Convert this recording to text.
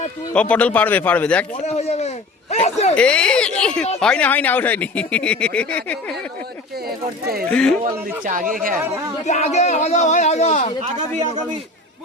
ও পটল পারবে, পারবে, দেখ। এই হয়নি, হয়নি, আউট হয়নি। বল দিচ্ছে, আগে খেল। আগে আগা ভাই, আগা। আগাবি আগাবি।